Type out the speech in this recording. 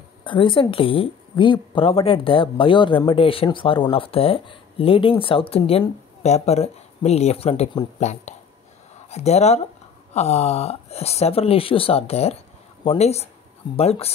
Recently, we provided the bioremediation for one of the leading South Indian paper mill effluent treatment plant. There are several issues are there. One is bulk